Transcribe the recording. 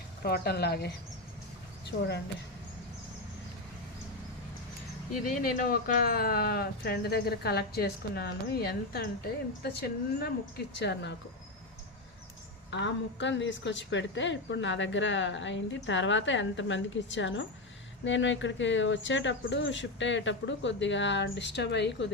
Croton లాగే చూడండి. ఇది నేను ఒక ఫ్రెండ్ దగ్గర కలెక్ట్ చేసుకున్నాను. ఎంత అంటే ఇంత చిన్న ముక్క ఇచ్చారు నాకు. ఆ ముక్కను తీసుకొచ్చి పెడితే ఇప్పుడు నా దగ్గర అయింది. తర్వాత ఎంతమందికి ఇచ్చాను. నేను ఇక్కడికి వచ్చేటప్పుడు షిఫ్ట్ అయ్యేటప్పుడు కొద్దిగా డిస్టర్బ్ అయ్యి కొద్దిగా.